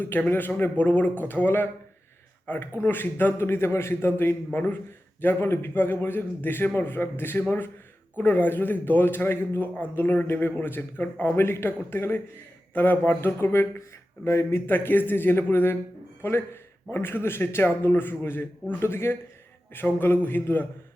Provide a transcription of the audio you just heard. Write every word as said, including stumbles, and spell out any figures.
ক্যামেরার সামনে বড় বড় কথা বলা আর কোনো সিদ্ধান্ত নিতে পারে সিদ্ধান্তহীন মানুষ, যার ফলে বিপাকে পড়েছেন দেশের মানুষ। আর দেশের মানুষ কোনো রাজনৈতিক দল ছাড়াই কিন্তু আন্দোলনে নেমে পড়েছেন, কারণ আওয়ামী লীগটা করতে গেলে তারা মারধর করবেন, না মিথ্যা কেস দিয়ে জেলে পুরে দেন। ফলে মানুষ কিন্তু স্বেচ্ছায় আন্দোলন শুরু করেছে। উল্টো দিকে সংখ্যালঘু হিন্দুরা।